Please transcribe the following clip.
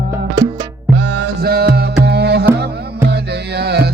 Maza Muhammad ya.